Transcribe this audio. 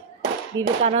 Vivekananda.